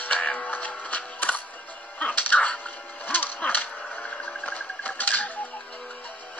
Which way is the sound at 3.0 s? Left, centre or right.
Left.